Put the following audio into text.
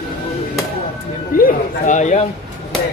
Sayang.